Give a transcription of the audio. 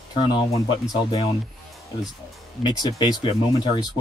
Turn on, one button's held down. It makes it basically a momentary switch.